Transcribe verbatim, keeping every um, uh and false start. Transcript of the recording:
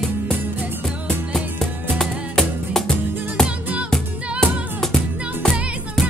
You, there's no place I'd rather be. No, no, no, no, no, no place I'd